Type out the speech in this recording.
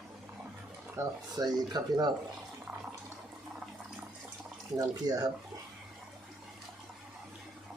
เอาใส่อีกครับพี่น้อง น้ำเพียครับ